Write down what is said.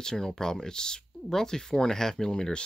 It's no problem. It's roughly 4.5 millimeters.